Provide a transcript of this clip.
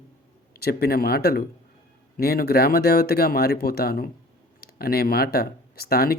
చెప్పిన మాటలు, నేను గ్రామదేవతగా మారిపోతాను అనే మాట స్థానిక.